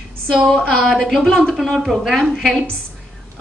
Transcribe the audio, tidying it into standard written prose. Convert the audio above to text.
So the Global Entrepreneur Program helps